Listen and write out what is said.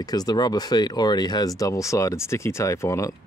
Because the rubber feet already has double-sided sticky tape on it.